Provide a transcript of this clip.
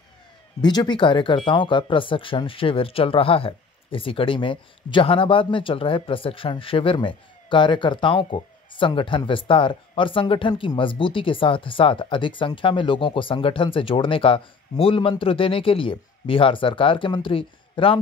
BJP कार्यकर्ताओं का प्रशिक्षण शिविर चल रहा है। इसी कड़ी में जहानाबाद में चल रहे प्रशिक्षण शिविर में कार्यकर्ताओं को संगठन विस्तार और संगठन की मजबूती के साथ साथ अधिक संख्या में लोगों को संगठन से जोड़ने का मूल मंत्र देने के लिए बिहार सरकार के मंत्री राम।